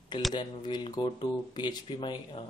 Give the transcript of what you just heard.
Till then we'll go to PHP my.